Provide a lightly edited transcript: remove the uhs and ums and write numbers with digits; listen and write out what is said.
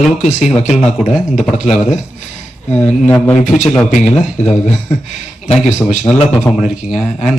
அளவுக்கு சீன் வைக்கலனா கூட இந்த படத்தில் அவர் நம்ம ஃபியூச்சரில் வைப்பீங்கல்ல ஏதாவது. Thank you so much. நல்லா பெர்ஃபார்ம் பண்ணியிருக்கீங்க. அண்ட்